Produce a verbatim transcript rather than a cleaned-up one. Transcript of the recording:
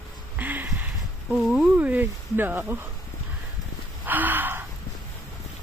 โอ้ยหนาว